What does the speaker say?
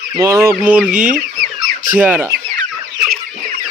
মরগ মুরগি চেহারা।